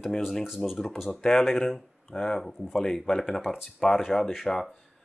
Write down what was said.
Também os links dos meus grupos no Telegram, né? Como falei, vale a pena participar já, deixar.